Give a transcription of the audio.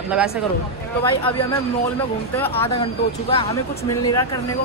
मतलब ऐसे करो। तो भाई अभी हमें मॉल में घूमते हुए आधा घंटा हो चुका है, हमें कुछ मिल नहीं रहा करने को।